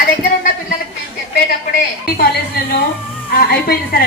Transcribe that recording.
దగ్గర ఉన్న పిల్లలకి మేము చెప్పేటప్పుడే కాలేజీలలో అయిపోయింది సార్.